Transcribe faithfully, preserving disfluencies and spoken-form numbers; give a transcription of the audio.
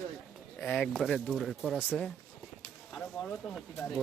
একবারে দূরের পর আছে।